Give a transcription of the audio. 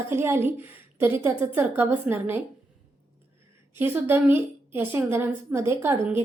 खाली आली तरी त्याचा चरका बसणार नाही. ही सुद्धा मी या शेंगदाण्यांमध्ये काढून घेतली.